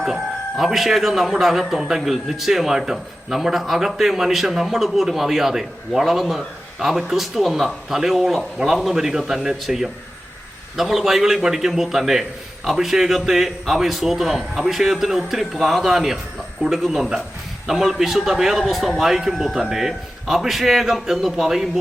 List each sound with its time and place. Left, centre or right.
0.0 s speech: centre